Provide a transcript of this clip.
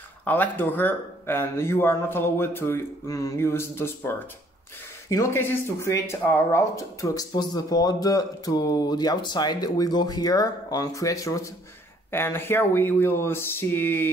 Unlike Docker, and you are not allowed to use those ports. In all cases, to create a route to expose the pod to the outside, we go here on create route, and here we will see